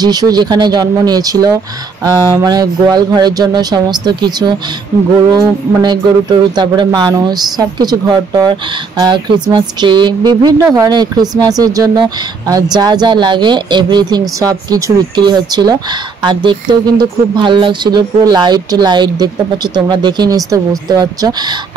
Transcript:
যিশু যেখানে জন্ম নিয়েছিল, মানে গোয়াল ঘরের জন্য সমস্ত কিছু, গরু মানে গরু টরু, তারপরে মানুষ, সব কিছু, ঘর টর, ক্রিসমাস ট্রি, বিভিন্ন ধরনের ক্রিসমাসের জন্য যা যা লাগে এভরিথিং সব কিছু বিক্রি হচ্ছিল। আর দেখতেও কিন্তু খুব ভালো লাগছিল, পুরো লাইট লাইট দেখতে পাচ্ছ তোমরা, দেখে নিশ্চয় বুঝতে পারছো।